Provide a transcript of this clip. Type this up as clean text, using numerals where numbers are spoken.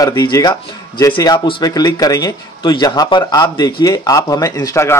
कर दीजिएगा। जैसे आप उस पर क्लिक करेंगे तो यहाँ पर आप देखिए, आप हमें इंस्टाग्राम।